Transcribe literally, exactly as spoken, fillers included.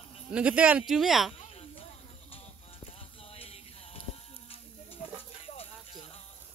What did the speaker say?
နကတဲ့ကျူမရ။